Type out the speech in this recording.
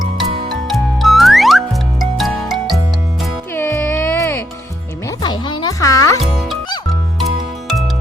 โอเค เดี๋ยวแม่ใส่ให้นะคะ